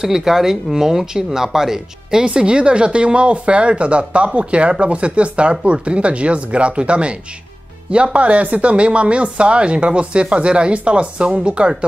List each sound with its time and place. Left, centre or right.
0.0 s speech: centre
2.2 s speech: right